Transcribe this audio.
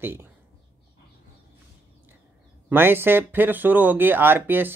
मई से फिर शुरू होगी आरपीएस।